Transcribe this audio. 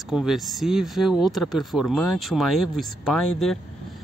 Conversível, outra Performante, uma Evo Spider.